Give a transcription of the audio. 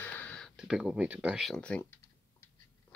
Typical of me to bash something.